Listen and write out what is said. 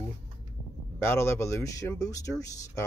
Battle Evolution boosters.